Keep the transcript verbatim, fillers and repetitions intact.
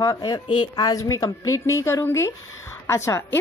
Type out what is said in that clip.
आज मैं कंप्लीट नहीं करूँगी। अच्छा।